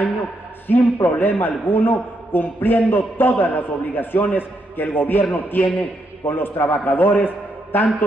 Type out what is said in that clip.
Año sin problema alguno, cumpliendo todas las obligaciones que el gobierno tiene con los trabajadores, tanto.